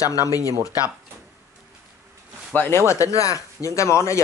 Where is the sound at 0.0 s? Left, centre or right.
Left.